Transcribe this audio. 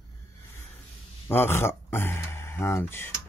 واخا هانت.